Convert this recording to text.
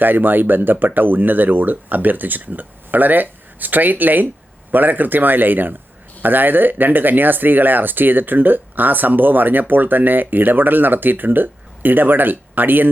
സർക്കാരുമായി ബന്ധപ്പെട്ട ഉന്നതരോട് അഭ്യർത്ഥിച്ചിട്ടുണ്ട്. വളരെ സ്ട്രെയിറ്റ് ലൈൻ, വളരെ കൃത്യമായ ലൈനാണ്. അതായത് രണ്ട് കന്യാസ്ത്രീകളെ അറസ്റ്റ് ചെയ്തിട്ടുണ്ട്. ആ സംഭവം അറിഞ്ഞപ്പോൾ തന്നെ ഇടപെടൽ നടത്തിയിട്ടുണ്ട്. ഇടപെടൽ.